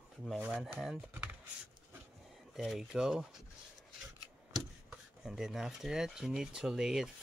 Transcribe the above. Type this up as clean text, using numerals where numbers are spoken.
With my one hand. There you go. And then after that, you need to lay it.